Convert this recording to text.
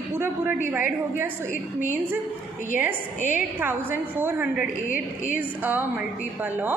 पूरा पूरा डिवाइड हो गया। So it means yes, 8408 is a multiple of।